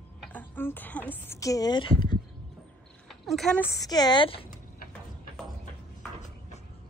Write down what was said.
I'm kind of scared. I'm kind of scared.